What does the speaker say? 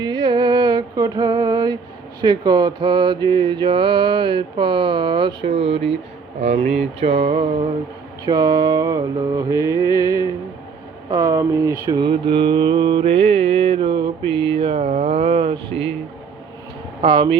এক কোঠায়, সে কথা যে যায় পাশরি। আমি চল চল হে, আমি সুদূরের পিয়াসী। আমি।